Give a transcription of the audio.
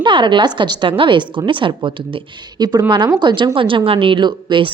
అర గ్లాస్ ఖచ్చితంగా వేసుకోండి, సరిపోతుంది. ఇప్పుడు మనము కొంచెం కొంచెంగా నీళ్ళు.